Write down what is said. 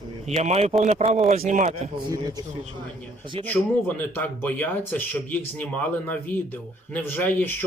Я маю повне право вас знімати. Згідно чого? Чому вони так бояться, щоб їх знімали на відео? Невже є що?